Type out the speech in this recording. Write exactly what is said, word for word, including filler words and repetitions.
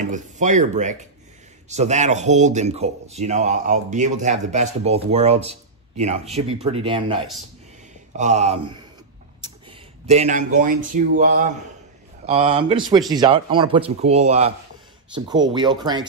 With fire brick, so that'll hold them coals. You know, I'll, I'll be able to have the best of both worlds. You know, should be pretty damn nice. Um, then I'm going to, uh, uh, I'm gonna switch these out. I wanna put some cool, uh, some cool wheel cranks.